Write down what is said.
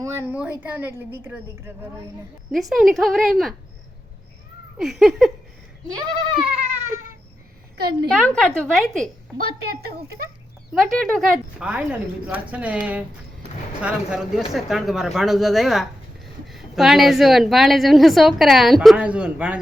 હું આને મોહી થાવ ને એટલે દીકરો દીકરો કરો એને. દિશાની ખબરાઈમાં કામ ખાધું ભાઈ તે? બટેટું કીધા. બટેટું ખાધું. ફાઇનલી મિત્રો, આજ છે ને સારામાં સારો દિવસ છે, કારણ કે મારા ભાણેજ આવ્યા. ભાણેજો ને ભાણેજો છોકરા. ભાણેજો ને ભાણેજ.